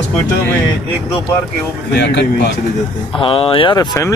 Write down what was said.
क्वेटा में एक दो पार्क है, वो भी फैमिली डे में ही चले जाते हैं। हाँ यार, फैमिली।